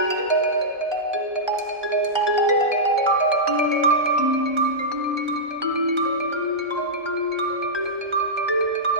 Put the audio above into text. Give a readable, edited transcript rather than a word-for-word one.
(no speech)